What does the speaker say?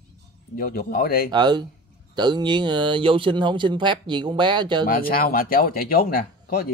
Vô chuộc lỗi đi. Ừ, tự nhiên vô xin không xin phép gì con bé hết trơn. Mà sao mà cháu chạy trốn nè, có gì.